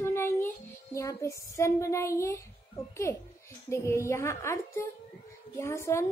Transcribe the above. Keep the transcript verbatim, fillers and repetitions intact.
बनाइए, यहाँ पे सन बनाइए। ओके, देखिए यहाँ अर्थ, यहाँ सन।